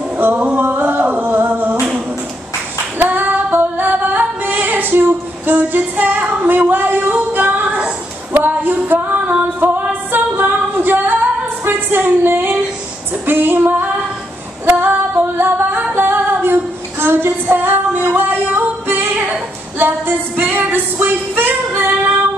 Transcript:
Oh, oh, oh. Love, oh love, I miss you. Could you tell me where you gone? Why you gone on for so long? Just pretending to be my love, oh love, I love you. Could you tell me where you've been? Left this bittersweet feeling.